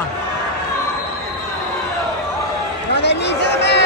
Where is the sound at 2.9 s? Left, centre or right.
Left.